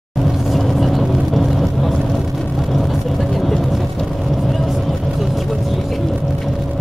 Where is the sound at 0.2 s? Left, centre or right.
Centre.